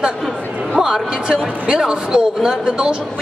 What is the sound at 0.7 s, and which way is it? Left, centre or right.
Speech, centre.